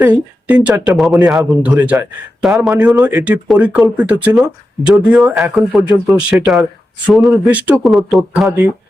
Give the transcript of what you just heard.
3-4টা ভবনে আগুন ধরে যায়। তার মানে হলো এটি পরিকল্পিত ছিল, যদিও এখন পর্যন্ত সেটার সুনির্দিষ্ট কোনো তথ্যাদি।